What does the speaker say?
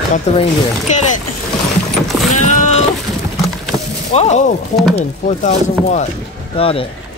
Got the reindeer. Get it. No. Whoa. Oh, Coleman, 4,000 watt. Got it.